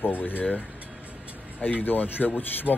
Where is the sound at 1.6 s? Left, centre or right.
Left.